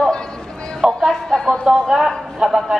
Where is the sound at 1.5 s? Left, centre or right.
Centre.